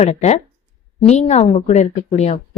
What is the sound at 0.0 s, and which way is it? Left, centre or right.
A woman's voice, left.